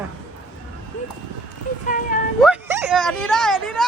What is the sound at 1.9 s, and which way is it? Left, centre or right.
Speech, left.